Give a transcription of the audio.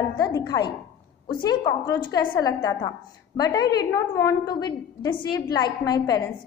दिखाई। उसे कॉकरोच को ऐसा लगता था। But I did not want to be deceived like my parents.